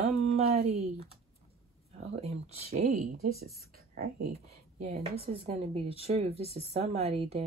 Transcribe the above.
Somebody, OMG, this is crazy. Yeah, and this is going to be the truth. This is somebody that